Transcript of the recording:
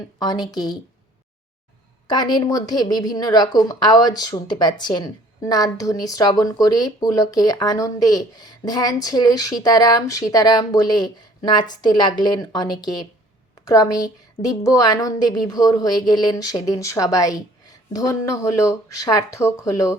অনেকেই। কানের মধ্যে বিভিন্ন রকম আওয়াজ শুনতে পাচ্ছেন। নাদধ্বনি শ্রবণ করে পুলকে আনন্দে ধ্যান ছেড়ে সীতারাম সীতারাম বলে নাচতে লাগলেন অনেকে। ক্রমে দিব্য আনন্দে বিভোর হয়ে গেলেন সেদিন সবাই। ধন্য হলো, সার্থক হলো।